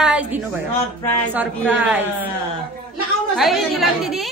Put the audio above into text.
दिनुभयो। सरप्राइज है निलम दिदी।